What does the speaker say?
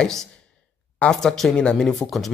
After training and meaningful contribution.